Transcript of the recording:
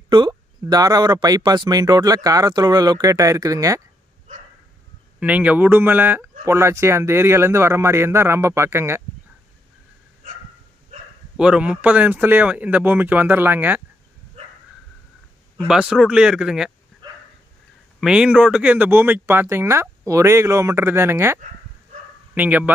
To Dharapuram bypass main ரோட்டில் காரத்தொழுவில் locate ஆகிருக்குதுங்க. நீங்கள் உடுமலை, பொள்ளாச்சி அந்த ஏரியாலேருந்து வர மாதிரி இருந்தால் ரொம்ப பக்கங்க. ஒரு 30 நிமிஷத்துலேயே இந்த பூமிக்கு வந்துடலாங்க. பஸ் ரூட்லேயே இருக்குதுங்க. மெயின் ரோட்டுக்கு இந்த பூமிக்கு பார்த்தீங்கன்னா ஒரே கிலோமீட்டர் தானுங்க. நீங்கள்.